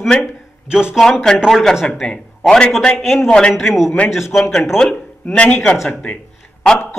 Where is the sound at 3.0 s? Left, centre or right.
Centre.